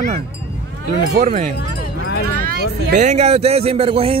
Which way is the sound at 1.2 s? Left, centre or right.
Right.